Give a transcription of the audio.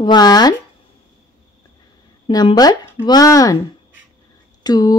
1, number 1, 2।